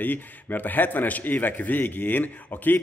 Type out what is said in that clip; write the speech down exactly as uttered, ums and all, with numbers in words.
Mert a hetvenes évek végén a két